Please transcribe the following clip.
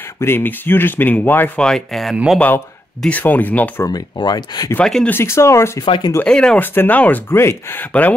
With a mixed usage, meaning Wi-Fi and mobile, this phone is not for me, all right? If I can do 6 hours, if I can do 8 hours, 10 hours, great. But I